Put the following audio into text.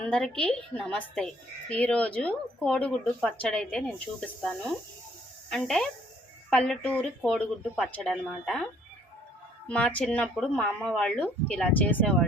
అందరికీ నమస్తే. ఈరోజు కోడిగుడ్డు పచ్చడి అయితే నేను చూపిస్తాను. అంటే పల్లెటూరు కోడిగుడ్డు పచ్చడి అనమాట. మా చిన్నప్పుడు మా అమ్మ వాళ్ళు ఇలా చేసేవాళ్ళు.